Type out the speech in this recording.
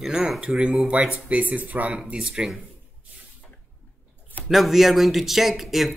to remove white spaces from the string. Now we are going to check if